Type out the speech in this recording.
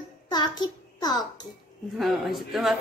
Toque, toque. Não, a gente não vai.